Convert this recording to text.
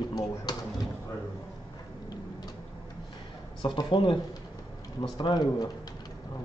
Новые. Софтофоны настраиваю.